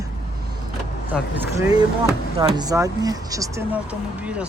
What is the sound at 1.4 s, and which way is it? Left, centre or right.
Speech, centre.